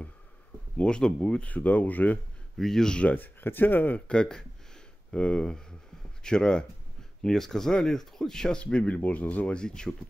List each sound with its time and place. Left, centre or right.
0.7 s speech: centre
2.5 s speech: centre
3.1 s speech: left
4.1 s speech: centre